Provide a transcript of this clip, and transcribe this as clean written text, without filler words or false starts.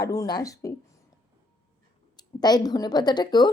দারুণ আসবে। তাই ধনে পাতাটাকেও।